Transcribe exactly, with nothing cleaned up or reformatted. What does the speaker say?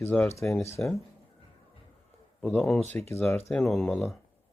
Artı n ise bu da on sekiz artı n olmalı.